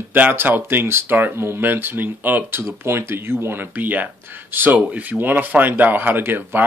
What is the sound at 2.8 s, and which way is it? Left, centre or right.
Speech, right.